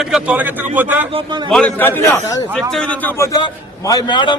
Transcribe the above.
తొలగించకపోతే, వాళ్ళకి కఠిన శిక్ష విధించకపోతే మా మేడం.